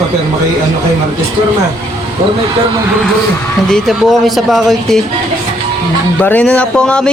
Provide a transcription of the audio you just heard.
Perma kay ano kay Marcos Perma. Perma, perma, guro-guro. Nandito po kami sa faculty. Barina na po ang aming